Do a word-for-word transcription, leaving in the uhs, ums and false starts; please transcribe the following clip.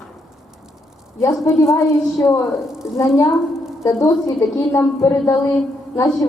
Я сподіваюся, що знання та досвід, який нам передали наші